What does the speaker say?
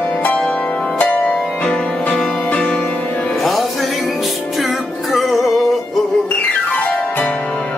Nothing's too good.